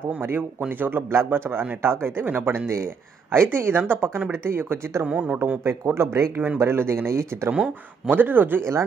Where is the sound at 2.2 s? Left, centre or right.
Right.